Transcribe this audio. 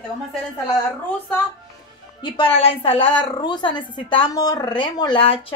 Vamos a hacer ensalada rusa. Y para la ensalada rusa necesitamos remolacha.